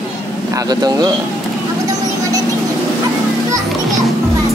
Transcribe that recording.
Aku tunggu. Aku tunggu 5 detik nih. 1, 2, 3, 4.